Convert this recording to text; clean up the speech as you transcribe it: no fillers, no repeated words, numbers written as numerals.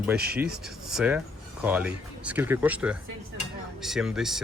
Б6 це калій. Скільки коштує? 70.